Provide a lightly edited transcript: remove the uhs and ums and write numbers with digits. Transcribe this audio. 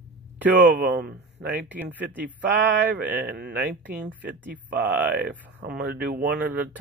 Two of them, 1955 and 1955. I'm going to do one at a